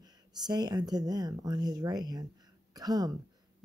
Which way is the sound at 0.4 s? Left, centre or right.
Centre.